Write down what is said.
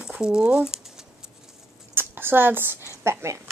Cool. So that's Batman.